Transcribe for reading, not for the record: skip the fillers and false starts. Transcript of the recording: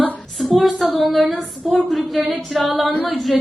Spor salonlarının spor kulüplerine kiralanma ücretleri.